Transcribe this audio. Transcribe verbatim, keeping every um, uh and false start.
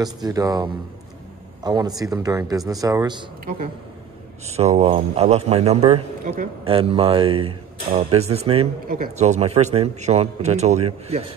Suggested um, I want to see them during business hours. Okay. So um, I left my number. Okay. And my uh, business name. Okay. As well as my first name, Sean, which mm-hmm. I told you. Yes.